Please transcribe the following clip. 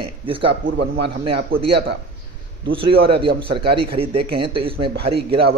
जिसका पूर्व अनुमान हमने आपको दिया था। दूसरी ओर यदि हम सरकारी खरीद देखें तो इसमें भारी गिरावट।